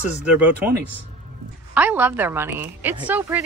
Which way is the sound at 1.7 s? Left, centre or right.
Centre.